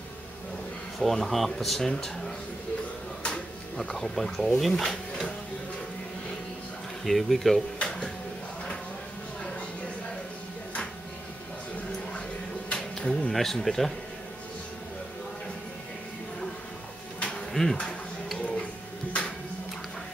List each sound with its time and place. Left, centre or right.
0.9 s speech: centre
1.8 s speech: centre
3.2 s a sound: left
3.7 s speech: centre
7.1 s speech: centre
7.8 s a sound: centre
12.7 s a sound: centre
13.3 s speech: centre
17.5 s speech: centre